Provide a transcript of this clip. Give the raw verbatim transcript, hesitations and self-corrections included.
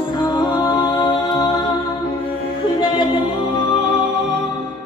그래도.